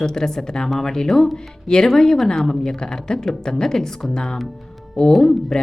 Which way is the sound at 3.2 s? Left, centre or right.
Centre.